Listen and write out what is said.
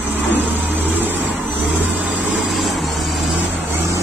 (no speech)